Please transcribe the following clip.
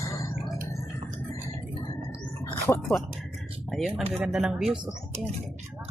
What? Ayun, ang gaganda ng views. Oh, ayan.